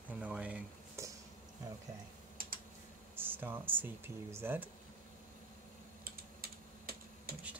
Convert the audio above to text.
Annoying. Okay. Start CPU-Z, which